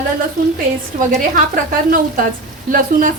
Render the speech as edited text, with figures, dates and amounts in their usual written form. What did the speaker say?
आलं लसूण पेस्ट वगैरे हा प्रकार नव्हताच. लसूण.